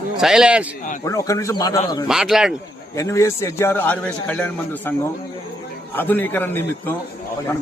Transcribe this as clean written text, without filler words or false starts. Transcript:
Silence. ఒక్క నిమిషం మాట్లాడాలి. మాట్లాడండి. ఎన్విఎస్ హెచ్ఆర్ ఆర్వైఎస్ కళ్యాణ మందిర సంఘం ఆధునీకరణ నిమిత్తం మన.